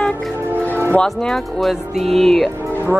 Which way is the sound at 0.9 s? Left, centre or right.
Centre.